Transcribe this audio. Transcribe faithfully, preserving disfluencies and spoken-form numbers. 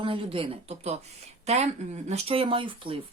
Людини, тобто те, на що я маю вплив.